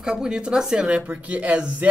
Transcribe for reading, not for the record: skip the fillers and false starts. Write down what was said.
Ficar bonito na cena, né? Porque é